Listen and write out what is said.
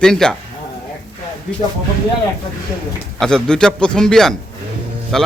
তিনটা? হ্যাঁ, একটা দুইটা প্রথম বিয়ান, একটা দ্বিতীয় বিয়ান। আচ্ছা, দুইটা প্রথম বিয়ান। তাহলে।